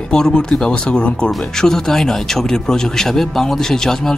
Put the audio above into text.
পরবর্তী ব্যবস্থা গ্রহণ করবে। শুধু তাই নয়, ছবিটির প্রযোজক হিসাবে বাংলাদেশের জাজমাল।